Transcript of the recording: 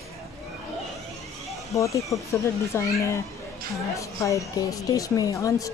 बहुत ही खूबसूरत डिज़ाइन है फायर के, स्टिच में।